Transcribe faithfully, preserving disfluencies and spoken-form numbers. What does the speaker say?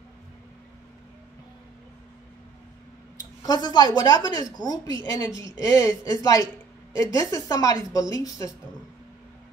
Because it's like whatever this groupie energy is, it's like it, this is somebody's belief system.